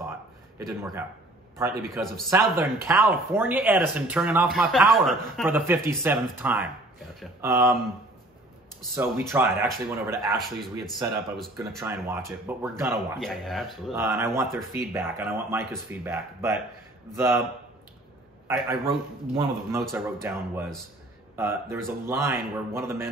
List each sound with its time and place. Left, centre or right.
0.6 s speech: centre
1.9 s speech: centre
8.9 s speech: centre
18.5 s speech: centre
19.3 s speech: centre